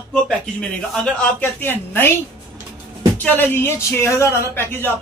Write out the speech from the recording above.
आपको पैकेज मिलेगा। अगर आप कहते हैं नहीं, चलो जी ये 6000 वाला पैकेज।